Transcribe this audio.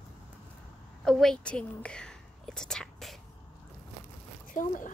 Awaiting its attack. Film it.